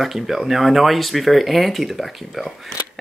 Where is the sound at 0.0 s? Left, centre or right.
Centre.